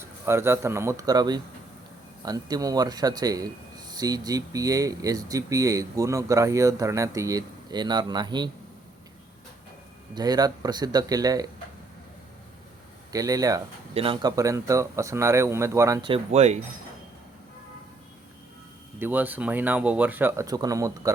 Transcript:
अर्जात नमूद करावी. अंतिम वर्षाचे CGPA, SGPA गुण ग्राह्य धरण्यात येणार नाही. जाहिरात प्रसिद्ध केलेल्या दिनांकापर्यंत असणारे उमेदवारांचे वय दिवस, महिना व वर्ष अचूक नमूद करा.